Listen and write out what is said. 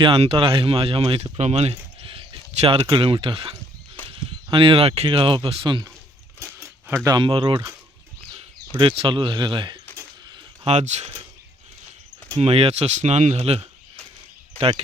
हे अंतर आहे माझ्या माहितीप्रमाणे 4 किलोमीटर आणि राखी गावापासून हा डांबा रोड पुढे चालू झालेला आहे. आज मैयाचं स्नान झालं. टाकी.